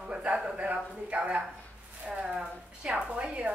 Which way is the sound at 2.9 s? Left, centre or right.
Right.